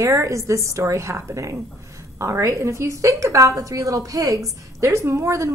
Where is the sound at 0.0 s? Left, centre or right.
Right.